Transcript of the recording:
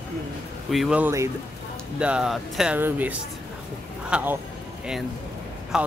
We will lead the terrorist how and how.